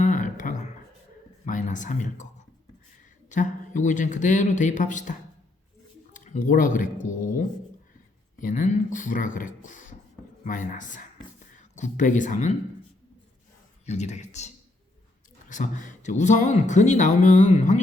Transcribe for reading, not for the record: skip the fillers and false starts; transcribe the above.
알파 감마 마이너스 3일 거고. 자, 요거 이제 그대로 대입합시다. 5라 그랬고 얘는 9라 그랬고 마이너스 3. 9 빼기 3은 6이 되겠지. 그래서 우선 근이 나오면 확률.